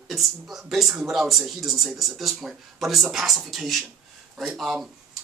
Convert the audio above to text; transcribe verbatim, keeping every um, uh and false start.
It's basically what I would say, he doesn't say this at this point, but it's a pacification, right? Um,